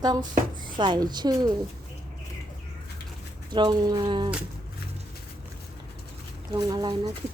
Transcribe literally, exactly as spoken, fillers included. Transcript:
ต้องใส่ชื่อ ตรง ตรงอะไรนะที่